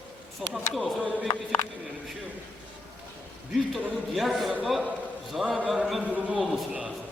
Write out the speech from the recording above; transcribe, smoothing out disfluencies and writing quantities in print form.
Sokakta olsa öyle bekleyecekler yani bir şey yok. Bir tarafı diğer tarafa zarar verme durumu olması lazım.